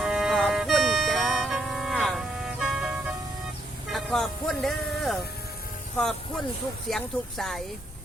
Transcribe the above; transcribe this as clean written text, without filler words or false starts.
ขอบคุณจ้า ขอบคุณเด้อ ขอบคุณทุกเสียงทุกสาย